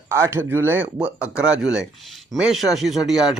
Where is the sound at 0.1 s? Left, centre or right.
Right.